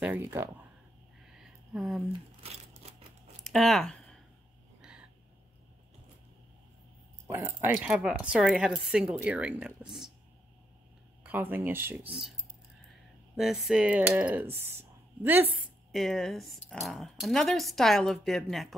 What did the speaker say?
There you go. Well, I have a, sorry, I had a single earring that was causing issues. This is another style of bib necklace.